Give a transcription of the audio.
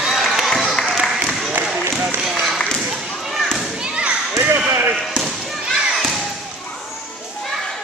There you go, Patty.